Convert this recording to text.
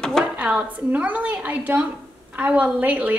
What else? Normally I don't, lately